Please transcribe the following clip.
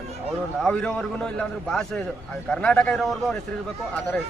ಅವರು ನಾವಿರೋವರೆಗೂ ಇಲ್ಲ ಅಂದ್ರೆ ಭಾಷೆ ಕರ್ನಾಟಕ ಇರೋವರೆಗೂ ಅವ್ರ ಹೆಸರು ಇರಬೇಕು, ಆ ಥರ.